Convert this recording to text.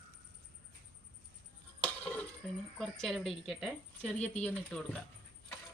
പിന്നെ കുറച്ച് നേരം ഇവിടെ ഇരിക്കട്ടെ. ചെറിയ തീയൊന്ന് ഇട്ട് കൊടുക്കാം.